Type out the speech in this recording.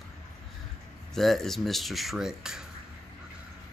That is Mr. Shrek.